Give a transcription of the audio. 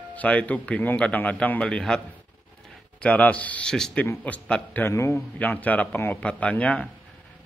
Saya itu bingung kadang-kadang melihat cara sistem Ustadz Danu yang cara pengobatannya.